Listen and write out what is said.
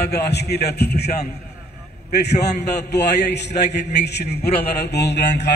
Ve aşkıyla tutuşan ve şu anda duaya iştirak etmek için buralara dolduran.